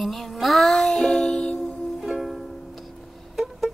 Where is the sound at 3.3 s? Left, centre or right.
Centre.